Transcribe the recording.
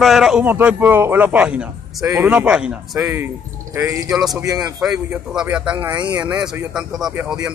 Era un motor por la página. Sí. Por una página. Sí. Y yo lo subí en el Facebook, ellos todavía están ahí en eso, ellos están todavía jodiendo.